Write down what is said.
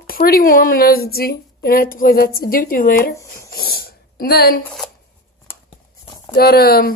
Pretty warm, and as you can see, gonna have to play that Sudoku later. And then, got